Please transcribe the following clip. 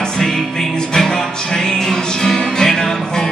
I say things will not change, and I'm hoping.